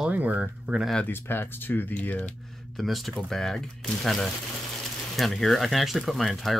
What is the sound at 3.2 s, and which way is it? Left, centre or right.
Speech, centre.